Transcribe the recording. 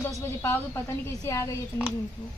10 बजे पाओगे, पता नहीं कैसे आ गई इतनी दूर तू।